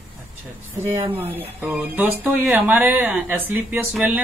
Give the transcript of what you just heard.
अच्छा। श्रेया मौर्य। तो दोस्तों ये हमारे एस्क्लेपियस वेलनेस।